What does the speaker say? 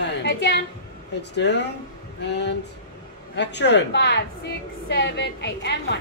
Head down. Heads down and action. 5, 6, 7, 8, and 1.